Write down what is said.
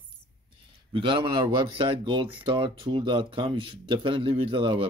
We got them on our website, goldstartool.com. You should definitely visit our